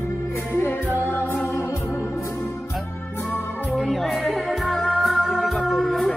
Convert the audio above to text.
啊，这间哦，这间我倒伫那边。